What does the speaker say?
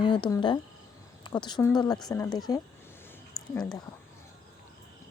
তোমরা, কত সুন্দর লাগছে না দেখে? দেখো।